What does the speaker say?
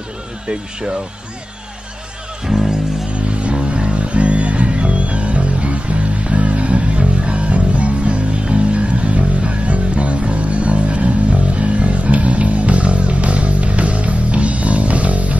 A really big show.